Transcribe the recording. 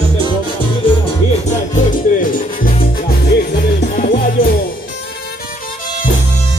Compartido una fiesta ecuestre, la fiesta del paraguayo.